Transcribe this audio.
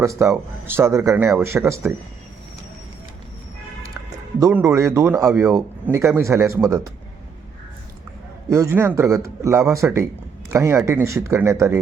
प्रस्ताव सादर करणे आवश्यक असते. दोन डोळे, दोन अवयव निकामी झाल्यास मदत. योजनेअंतर्गत लाभासाठी काही अटी निश्चित करण्यात आली.